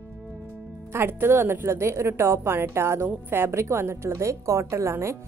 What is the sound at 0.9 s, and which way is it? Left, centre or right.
A woman's voice, right.